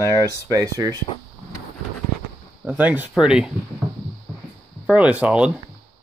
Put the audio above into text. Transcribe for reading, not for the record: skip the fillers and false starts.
There's spacers. The thing's fairly solid.